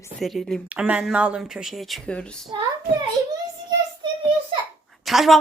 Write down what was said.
Gösterelim. Hemen malum köşeye çıkıyoruz. Abi evimizi gösteriyorsun. Çalışma.